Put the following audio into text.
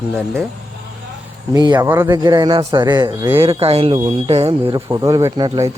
ఉందండి. మీ ఎవరి దగ్గరైనా సరే రేర్ కాయిన్లు ఉంటే మీరు ఫోటోలు పెట్టినట్లయితే.